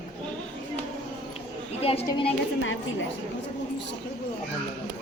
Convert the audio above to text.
इथे अष्टविनायकाचं मॅप दिलाय.